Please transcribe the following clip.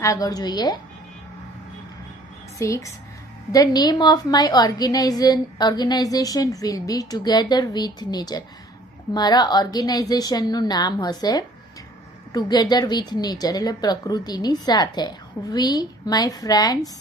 આગળ જોઈએ. 6. The name of my organization will be Together with Nature. મારા ઓર્ગેનાઇઝેશનનું નામ હશે together with nature, એટલે પ્રકૃતિની સાથે. We, my friends.